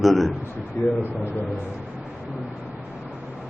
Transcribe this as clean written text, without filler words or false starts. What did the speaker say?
Ni siquiera.